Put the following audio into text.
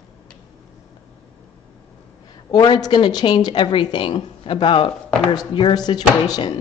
Or it's going to change everything about your situation.